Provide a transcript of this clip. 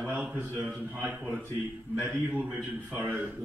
Well-preserved and high-quality medieval ridge and furrow.